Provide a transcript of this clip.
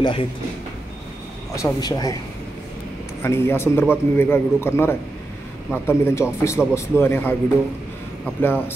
आहेत असा विषय आहे आणि या संदर्भात मी वेगळा व्हिडिओ करणार आहे. आता मी त्यांच्या ऑफिसला बसलो आणि हा व्हिडिओ आपल्या.